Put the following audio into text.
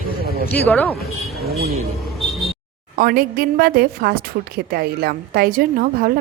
কি গরম। অনেক দিন বাদে ফাস্ট ফুড খেতে আইলাম, তাই জন্য ভাবলাম।